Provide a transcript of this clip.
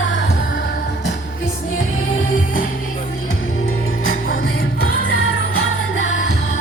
Пісні, вони подарували нам.